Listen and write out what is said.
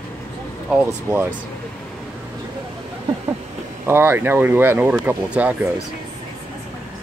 All the supplies. All right, now we're gonna go out and order a couple of tacos.